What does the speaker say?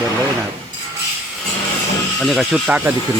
บิดเลยนะครับ อันนี้ก็ชุดตักก็จะขึ้น